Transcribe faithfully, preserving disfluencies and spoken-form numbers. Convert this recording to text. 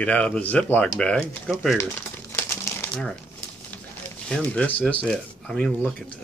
Get out of a Ziploc bag. Go figure. All right. And this is it. I mean, look at this.